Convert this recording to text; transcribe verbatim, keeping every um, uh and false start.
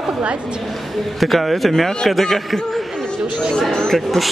Погладить. Такая, это мягкая, такая, как, как пуш.